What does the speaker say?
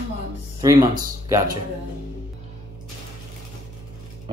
Months. 3 months. Gotcha.